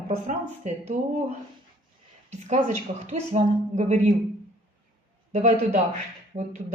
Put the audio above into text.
Пространстве, то підсказочка, хтось вам говорил: "Давай туда, вот туда".